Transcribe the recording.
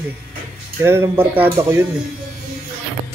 Eh. Kilala ng barkada ko yun eh.